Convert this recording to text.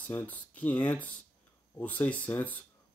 500 ou 600.